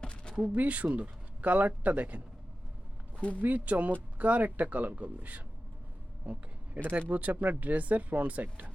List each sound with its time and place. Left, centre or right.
0.0 s a sound: left
0.3 s speech: right
3.2 s speech: left
3.4 s speech: right
6.8 s speech: right